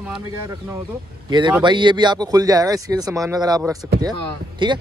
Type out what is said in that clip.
सामान वगैरह रखना हो तो। ये देखो भाई, ये भी आपको खुल जाएगा, इसके सामान वगैरह आप रख सकते हैं। ठीक है।